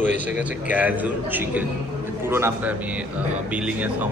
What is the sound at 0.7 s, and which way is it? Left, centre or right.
A man's voice, centre.